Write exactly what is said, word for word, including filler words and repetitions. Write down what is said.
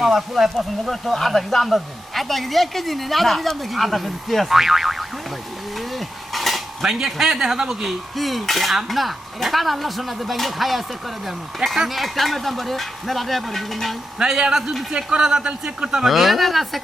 আমার পোলায় পছন্দ করে তো আধা কেজি আন্দাজ দিন। আধা কেজি এক কেজি নেই, আধা কেজি আধা কেজি। আধা কেজি কি আছে? ভাঙ্গিয়া খাইয়া দেখা যাবো কি? কি? এ আম? না, এটা কাঁঠাল না শোনা যে ব্যাংকে খাই আছে করে দেন। একটা- একটা আমের দাম পড়ে মেলা টাকা পড়ে, বুঝেন নাই? না, এটা যদি চেক করা যায় তাহলে চেক করতে পারি। না না না।